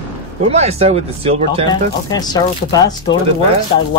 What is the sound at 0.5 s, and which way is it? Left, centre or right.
Speech, right.